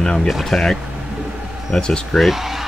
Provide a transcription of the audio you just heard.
Now I'm getting attacked. That's just great.